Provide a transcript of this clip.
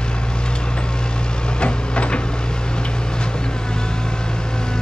(no speech)